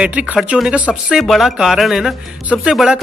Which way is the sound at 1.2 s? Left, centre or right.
Centre.